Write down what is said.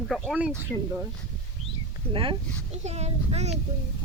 অনেক সুন্দর না? এখানে অনেকগুলো।